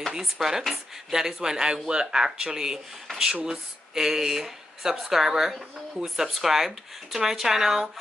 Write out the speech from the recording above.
These products, that is when I will actually choose a subscriber who subscribed to my channel.